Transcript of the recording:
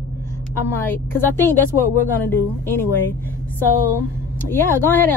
I might, because I think that's what we're gonna do anyway. So yeah, go ahead and